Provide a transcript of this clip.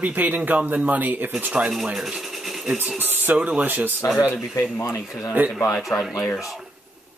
Be paid in gum than money if it's Trident Layers. It's so delicious. I'd rather be paid in money because then I could buy Trident Layers.